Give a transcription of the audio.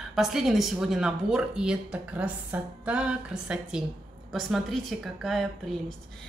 Последний на сегодня набор, и это красота, красотень. Посмотрите, какая прелесть.